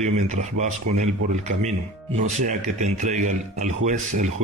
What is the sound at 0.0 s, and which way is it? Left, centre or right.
Speech, centre.